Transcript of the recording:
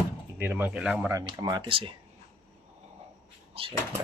Hindi naman kailangan marami kamatis eh. Siyempre.